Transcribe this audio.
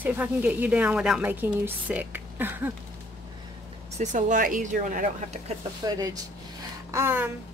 See if I can get you down without making you sick. It's just a lot easier when I don't have to cut the footage.